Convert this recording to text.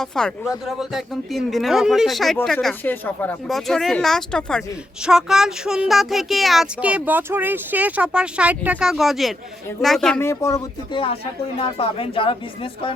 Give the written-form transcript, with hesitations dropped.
Offer. উড়াধুরা বলতে একদম 3 দিনের অফার থাকবে, Only 60 টাকা। বছরের শেষ অফার আপু, ঠিক আছে? বছরের লাস্ট অফার, সকাল সন্ধ্যা থেকে আজকে বছরের শেষ অফার 60 টাকা গজের। দেখেন এগুলো দামে পরবর্তীতে আশা করি না আর পাবেন, যারা বিজনেস করেন।